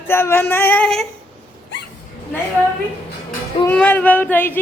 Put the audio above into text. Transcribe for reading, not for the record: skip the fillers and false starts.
अच्छा बनाया है. નહીં ભાભી, ઉંમર બહુ થઈ.